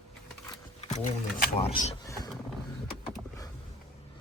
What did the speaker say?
Повний фарш.